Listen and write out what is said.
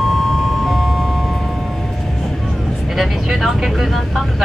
Mesdames, Messieurs, dans quelques instants, nous